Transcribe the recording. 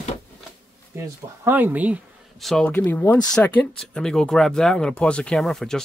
is behind me. So give me 1 second. Let me go grab that. I'm going to pause the camera for just